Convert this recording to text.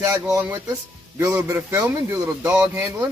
Tag along with us, do a little bit of filming, do a little dog handling.